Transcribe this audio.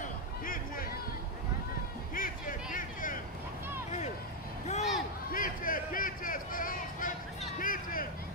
Kitchen. Kitchen, kitchen. Hey, go! Kitchen, kitchen, stay on, stay. Kitchen.